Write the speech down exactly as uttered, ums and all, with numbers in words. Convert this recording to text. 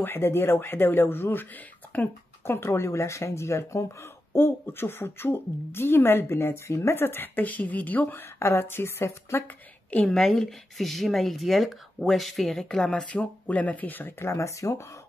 وحده دايرة وحده ولا جوج، contrôler la chaîne ديالكم وتشوفوا تو ديما البنات فيما تتحطي شي فيديو راه تيصيفط لك ايميل في الجيميل ديالك واش فيه réclamation ولا ما فيهش réclamation.